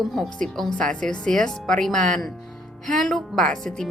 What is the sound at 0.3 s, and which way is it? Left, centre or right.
Speech, centre.